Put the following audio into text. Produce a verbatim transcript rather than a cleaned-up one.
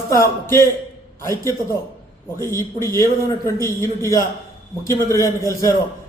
ఒకే ఐక్యతతో ఒక ఇప్పుడు ఏ విధమైనటువంటి యూనిటీగా ముఖ్యమంత్రి గారిని కలిశారో.